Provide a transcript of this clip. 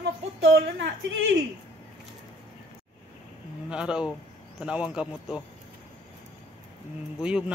Maputol na. Sige. Naara oh. Tanawang kamot oh. Buyog na.